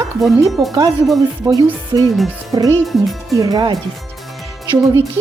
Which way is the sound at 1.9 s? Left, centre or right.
Centre.